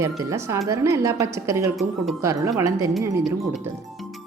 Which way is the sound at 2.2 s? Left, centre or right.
Centre.